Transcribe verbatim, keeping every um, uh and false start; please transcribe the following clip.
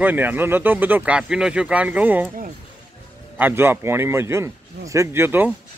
કોઈ નેનો નતો, બધો કાપી નાખ્યો. કારણ કે હું આ જો આ પોણીમાં જો ને શેક ગયો તો.